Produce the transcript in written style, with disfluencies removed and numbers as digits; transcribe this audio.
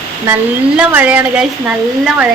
നല്ല മഴയാണ് ഗൈസ്, നല്ല മഴ.